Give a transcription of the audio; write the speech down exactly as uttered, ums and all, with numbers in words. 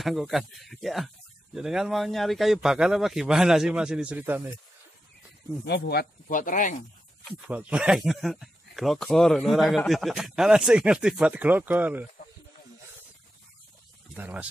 Kanggokan. Ya, jenengan mau nyari kayu bakar apa gimana sih, Mas, ini ceritanya? Mau buat buat reng. Buat reng. Glogor, lu ora ngerti. Ana sing ngerti buat glogor. Bentar, Mas.